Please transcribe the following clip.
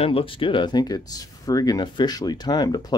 And looks good. I think it's friggin' officially time to plug